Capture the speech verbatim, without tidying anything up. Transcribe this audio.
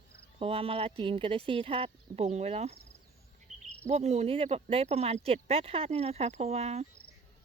เพราะว่ามะระจีนก็ได้สี่ถาดบ่งไว้แล้ว บวบงูนี่ได้ได้ประมาณเจ็ดแปดถาดนี่นะคะ เพราะว่า